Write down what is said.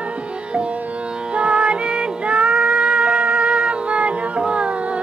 सारे।